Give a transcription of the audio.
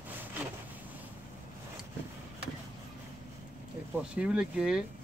Es posible que